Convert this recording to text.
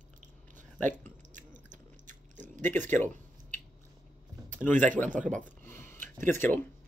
Like, take a Skittle. You know exactly what I'm talking about. Take a Skittle.